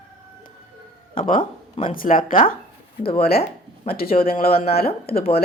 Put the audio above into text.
അപ്പോൾ മനസ്സിലാക്കുക. ഇതുപോലെ മറ്റു ചോദ്യങ്ങൾ വന്നാലും ഇതുപോലെ.